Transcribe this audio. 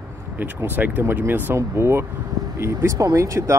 A gente consegue ter uma dimensão boa e principalmente da